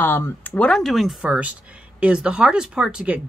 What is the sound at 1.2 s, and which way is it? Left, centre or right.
Speech, centre.